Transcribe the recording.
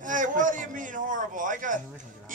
Hey, what do you mean horrible? I got.